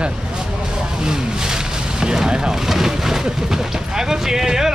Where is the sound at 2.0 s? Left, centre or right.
Centre.